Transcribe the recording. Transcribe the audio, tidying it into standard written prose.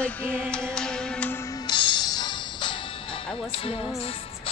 Again. I was lost.